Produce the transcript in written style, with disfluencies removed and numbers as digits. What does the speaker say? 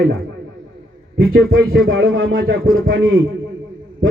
तिचे पैसे बाळूमामाच्या कुरपानी.